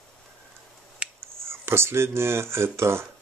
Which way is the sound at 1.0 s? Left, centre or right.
Centre.